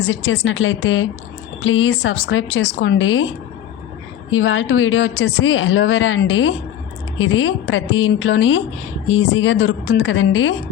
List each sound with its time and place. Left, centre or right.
0.0 s speech: left
4.3 s speech: left